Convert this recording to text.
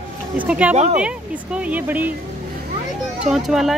इसको क्या बोलते हैं इसको, ये बड़ी चोंच वाला।